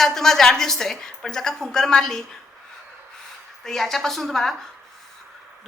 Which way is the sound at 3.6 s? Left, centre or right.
Centre.